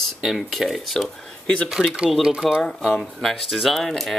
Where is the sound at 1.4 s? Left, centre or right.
Left.